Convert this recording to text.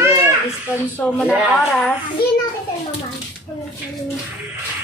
Diskonsumo ng oras. Hindi natin kay mama.